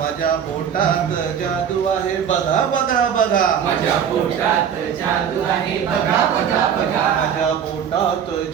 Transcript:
माझ्या बोटात जादू आहे, बघा बघा बघा. माझ्या बोटात जादू आहे, बघा बघा बघा. माझ्या बोटात.